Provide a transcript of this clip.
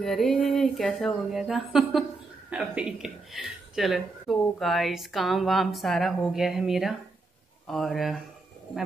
अरे कैसा हो गया था। अब ठीक है चलो। तो गाइस काम वाम सारा हो गया है मेरा और मैं।